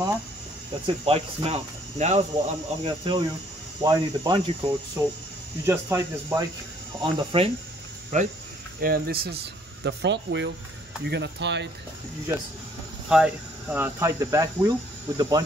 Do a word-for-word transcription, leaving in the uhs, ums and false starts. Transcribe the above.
On. That's it, bike is mounted. Now is what I'm, I'm gonna tell you why I need the bungee cord. So you just tie this bike on the frame, right? And this is the front wheel. You're gonna tie it, you just tie, uh, tie the back wheel with the bungee.